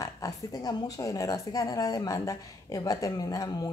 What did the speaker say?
Así tenga mucho dinero, así gane la demanda, él va a terminar muy